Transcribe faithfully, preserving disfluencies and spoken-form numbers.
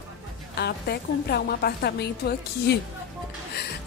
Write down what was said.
Até comprar um apartamento aqui.